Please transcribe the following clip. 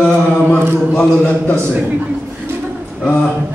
আমার খুব ভালো লাগতাছে।